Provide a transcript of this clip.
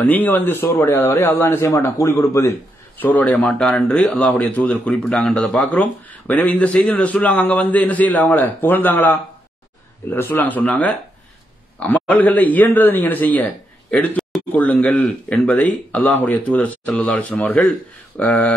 நீங்க வந்து சோர்வடையாத வரை அல்லாஹ் என்ன செய்ய மாட்டான், கூலி கொடுப்பதில் சோர்வடைய மாட்டான் என்று அல்லாஹ்வுடைய தூதர் குறிப்பிட்டாங்கன்றதை பார்க்கிறோம். எனவே இந்த செய்தியில் ரசூலுல்லாஹ் அங்க வந்து என்ன செய்யல, அவங்கள புகழ்ந்தாங்களா? இல்ல, ரசூலுல்லாஹ் சொன்னாங்க, அமல்கள்ல இயன்றதை நீங்க என்ன செய்யுங்க, எடுத்துக் கொள்ளுங்கள் என்பதை அல்லாஹ்வுடைய தூதர் ஸல்லல்லாஹு அலைஹி வஸல்லம் அவர்கள்.